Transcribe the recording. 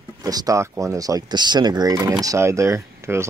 The stock one is like disintegrating inside there. There's